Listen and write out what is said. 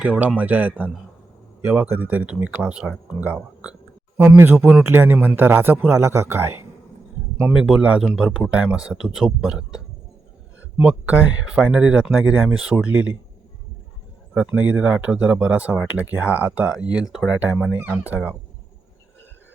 केवढा मजा येता ना. येवा कधीतरी तुम्ही पावसाळ्यात पण गावाक. मम्मी झोपून उठली आणि म्हणता, राजापूर आला का काय? मम्मी बोलला, अजून भरपूर टाईम असता, तू झोप परत. मग काय, फायनली रत्नागिरी आम्ही सोडलेली. रत्नागिरीला आठवत जरा बरासा वाटला की हा आता येईल थोड्या टायमाने आमचा गाव.